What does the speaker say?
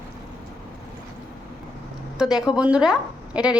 তো দেখো বন্ধুরা, এটা।